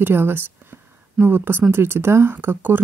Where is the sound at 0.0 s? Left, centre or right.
Right.